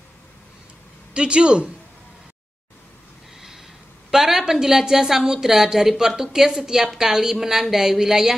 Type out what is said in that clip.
7. Para penjelajah samudra dari Portugis setiap kali menandai wilayah